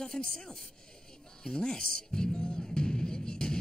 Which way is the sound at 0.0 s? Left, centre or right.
Left.